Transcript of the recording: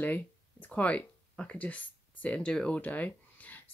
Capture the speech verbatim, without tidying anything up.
It's quite, I could just sit and do it all day.